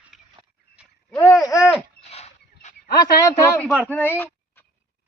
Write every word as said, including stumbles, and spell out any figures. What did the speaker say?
એ એ. હા સાહેબ, સાહેબ. ટોપી ભરતી નહીં.